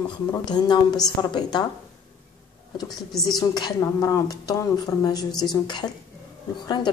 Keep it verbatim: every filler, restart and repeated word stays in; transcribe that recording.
خمروا، دهناهم بصفر بيضاء. هذوك اللي بالزيتون كحل معمراهم بالطون والفرماج والزيتون كحل، الآخرين.